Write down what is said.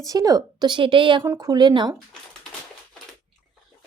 ছিল, তো সেটাই এখন খুলে নাও।